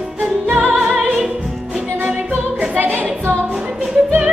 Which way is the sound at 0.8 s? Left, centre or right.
Right.